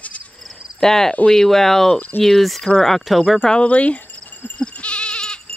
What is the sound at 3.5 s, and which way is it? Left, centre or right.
Speech, left.